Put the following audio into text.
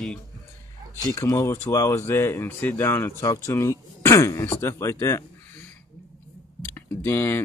She come over to where I was at and sit down and talk to me and stuff like that. Then